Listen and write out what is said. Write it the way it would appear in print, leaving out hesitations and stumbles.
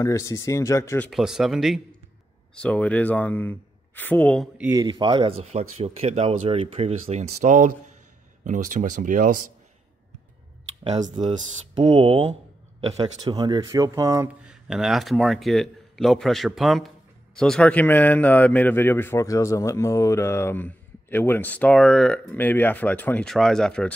100cc injectors plus 70. So it is on full E85 as a flex fuel kit that was already previously installed when it was tuned by somebody else. As the spool FX200 fuel pump and an aftermarket low pressure pump. So this car came in, I made a video before because I was in limp mode. It wouldn't start, maybe after like 20 tries after a